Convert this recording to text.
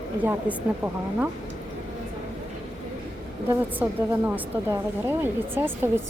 Якість непогана. 999 гривень, і це 100%